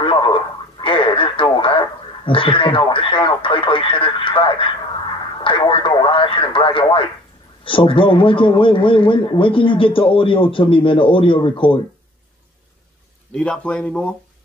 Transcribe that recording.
Mother. Yeah, this dude, man. This shit ain't no play shit. This is facts. Paperwork don't lie. Shit in black and white. So, bro, when can you get the audio to me, man? The audio record. Need I play anymore?